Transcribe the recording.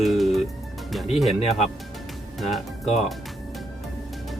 คืออย่างที่เห็นเนี่ยครับ นะก็